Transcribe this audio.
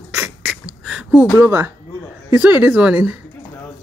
Who, Glover? He saw you this morning.